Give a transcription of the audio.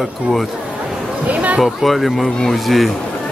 Так вот, попали мы в музей.